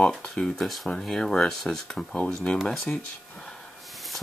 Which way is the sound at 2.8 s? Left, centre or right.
Centre.